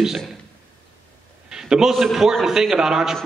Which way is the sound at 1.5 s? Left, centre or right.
Centre.